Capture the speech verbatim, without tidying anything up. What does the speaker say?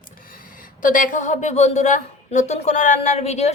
তো দেখা হবে বন্ধুরা নতুন কোনো রান্নার ভিডিও।